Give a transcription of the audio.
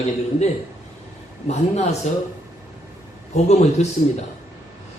되는데 만나서 복음을 듣습니다.